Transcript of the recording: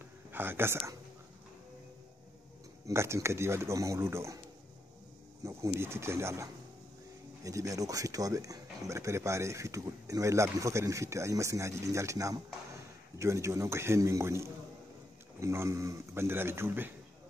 Ha gasa garten kadi wadde ɗo mawludo o no ko hunde yettirtede Allah. En jii ɓeɗo ko fittoɓe, ɓe mbaɗa préparé fittugol. Ene wayi laabi ɗi foof kadi ne fitte. Ayi machine ngaji ɗi jaltinama joni joni noon ko hen min goni. Ɗum noon bandiraɓe julɓe.